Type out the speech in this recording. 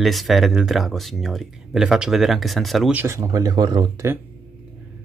Le sfere del drago, signori. Ve le faccio vedere anche senza luce, sono quelle corrotte.